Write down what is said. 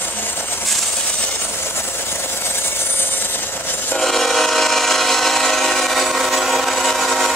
(no speech)